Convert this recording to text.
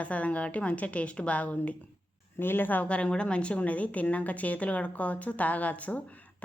ప్రసాదం కాబట్టి మంచిగా టేస్ట్ బాగుంది. నీళ్ళ సౌకర్యం కూడా మంచిగా ఉన్నది. తిన్నాక చేతులు కడుక్కోవచ్చు, తాగొచ్చు.